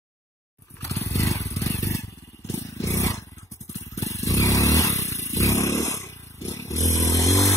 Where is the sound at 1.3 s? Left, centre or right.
Left.